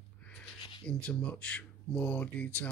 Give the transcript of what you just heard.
into much more detail.